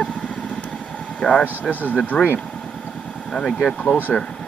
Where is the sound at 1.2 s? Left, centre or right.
Left.